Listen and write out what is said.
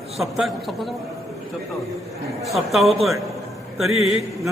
सप्ताह होतोय तरी.